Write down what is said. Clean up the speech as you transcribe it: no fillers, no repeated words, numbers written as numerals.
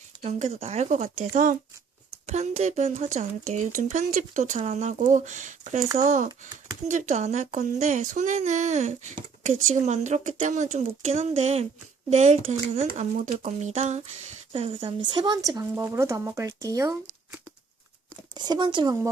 이런 게 더 나을 것 같아서 편집은 하지 않을게요. 요즘 편집도 잘 안 하고 그래서 편집도 안 할 건데 손에는 이렇게 지금 만들었기 때문에 좀 묻긴 한데 내일 되면은 안 묻을 겁니다. 자, 그 다음에 세 번째 방법으로 넘어갈게요. 세 번째 방법.